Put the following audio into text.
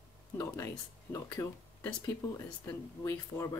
Not nice, not cool. This, people, is the way forward.